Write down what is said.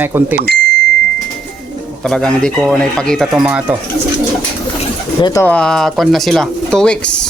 Content. Talagang hindi ko naipakita tong mga to. Ito, kon na sila. 2 weeks.